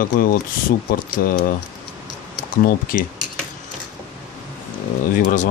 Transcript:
Такой вот суппорт кнопки виброзвонка.